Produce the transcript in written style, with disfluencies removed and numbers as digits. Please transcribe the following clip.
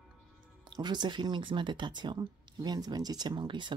Wrzucę filmik z medytacją, więc będziecie mogli sobie.